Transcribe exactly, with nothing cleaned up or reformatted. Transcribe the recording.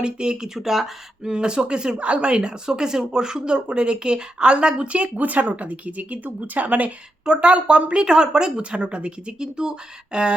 কিছুটা শোকেসের, আলমারি না, শোকেসের উপর সুন্দর করে রেখে আলনা গুছিয়ে গুছানোটা দেখিয়েছে, কিন্তু গুছা মানে টোটাল কমপ্লিট হওয়ার পরে গুছানোটা দেখিয়েছে। কিন্তু।